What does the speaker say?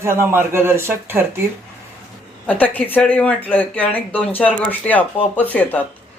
मार्गदर्शक ठरतील. आता खिचडी म्हटलं की आणि दोन चार गोष्टी आपोआपच येतात.